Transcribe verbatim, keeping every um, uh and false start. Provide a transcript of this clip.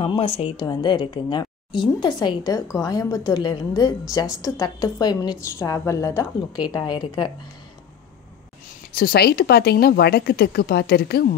நம்ம சைட்டு வந்து இருக்குங்க. இந்த சைட்டு கோயம்புத்தூர்லேருந்து just thirty five minutes ட்ராவலில் தான் லொக்கேட் ஆகிருக்கு. ஸோ சைட்டு பார்த்தீங்கன்னா வடக்கு தெற்கு பார்த்துருக்கு.